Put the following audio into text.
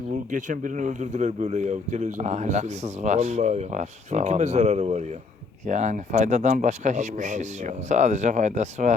Geçen birini öldürdüler böyle ya televizyonda gösteriyor. Ahlaksız var. Vallahi ya. Var. Şunun kime Zavallı. zararı var ya? Yani faydadan başka hiçbir şeysi Allah Allah. yok. Sadece faydası var.